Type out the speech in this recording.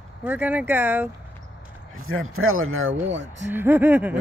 We're gonna go. He done fell in there once.